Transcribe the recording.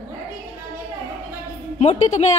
मोटी तो मैं।